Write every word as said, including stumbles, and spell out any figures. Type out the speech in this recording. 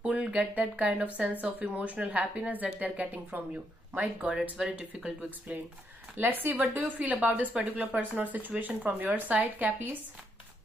Pull, get that kind of sense of emotional happiness that they're getting from you. My God, it's very difficult to explain. Let's see, what do you feel about this particular person or situation from your side, Cappies?